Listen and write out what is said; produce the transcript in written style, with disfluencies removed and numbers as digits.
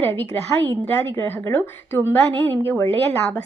ರವಿಗ್ರಹ, ಇಂದ್ರಾದಿ ಗ್ರಹಗಳು ತುಂಬಾ ನಿಮಗೆ ಒಳ್ಳೆಯ ಲಾಭ.